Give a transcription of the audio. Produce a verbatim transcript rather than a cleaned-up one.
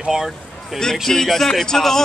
Hard. Okay, make sure you guys stay positive.